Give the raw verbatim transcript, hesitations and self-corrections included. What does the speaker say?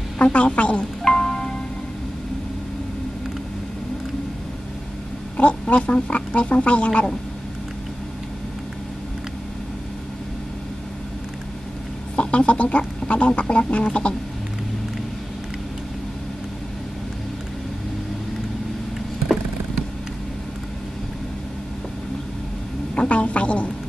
Compile file ini. Create waveform, waveform file yang baru. Setkan setting clock kepada empat puluh nanosecond. Compile file ini.